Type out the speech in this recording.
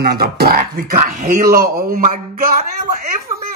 And on the back, we got Halo. Oh my god, Halo Infinite.